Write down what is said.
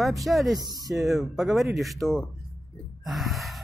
Пообщались, поговорили, что.